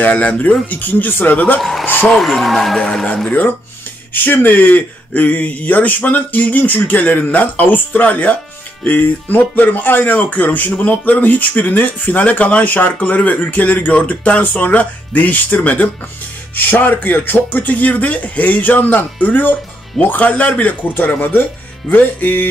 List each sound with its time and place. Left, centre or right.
0.0 s speech: left
1.6 s speech: centre
2.8 s speech: centre
3.3 s speech: left